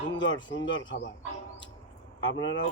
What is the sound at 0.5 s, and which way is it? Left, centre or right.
Speech, left.